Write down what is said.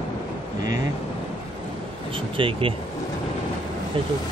예. 진짜 이게 해적.